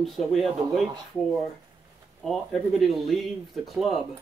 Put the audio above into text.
So we had to wait for everybody to leave the club.